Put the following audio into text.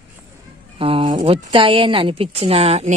వస్తాయని అనిపించిన.